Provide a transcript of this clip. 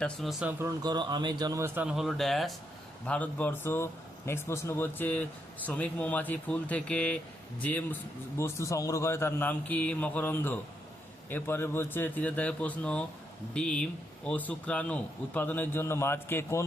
শূন্যস্থান পূরণ করো। আমের জন্মস্থান হলো ড্যাশ ভারতবর্ষ। নেক্সট প্রশ্ন বলছে শ্রমিক মৌমাছি ফুল থেকে যে বস্তু সংগ্রহ করে তার নাম কি? মকরন্দ। এরপরে বলছে তিনের দাগে প্রশ্ন, ডিম ও শুক্রাণু উৎপাদনের জন্য মাছকে কোন